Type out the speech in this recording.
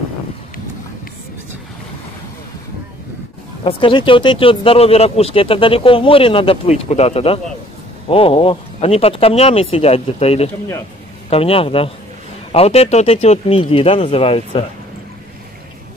А скажите, вот эти вот здоровые ракушки, это далеко в море надо плыть куда-то, да? Ого. Они под камнями сидят где-то или? В камнях. В камнях, да. А вот это вот эти вот мидии, да, называются? Да.